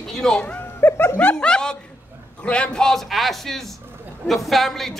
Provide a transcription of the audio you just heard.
You know, new rug, grandpa's ashes, the family.